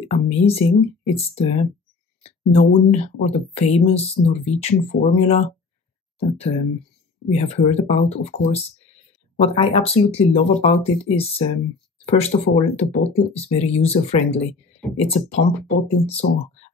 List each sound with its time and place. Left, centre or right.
0.1 s speech: left